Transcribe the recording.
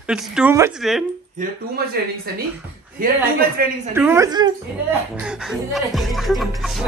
It's too much rain. Here too much raining, Sunny. Here too much raining, Sunny. Too much rain.